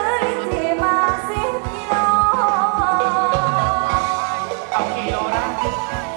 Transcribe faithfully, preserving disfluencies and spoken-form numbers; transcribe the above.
ลิ้นจี่มาสิบกิโล เอากี่โลนะ